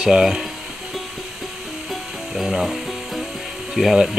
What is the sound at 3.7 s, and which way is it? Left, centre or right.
Speech, centre.